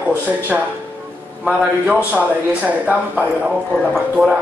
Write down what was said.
Cosecha maravillosa a la iglesia de Tampa y oramos por la pastora.